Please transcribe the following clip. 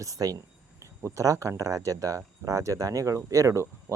ಉತ್ತರಾಖಂಡ ರಾಜ್ಯದ ರಾಜಧಾನಿಗಳು ಎರಡು.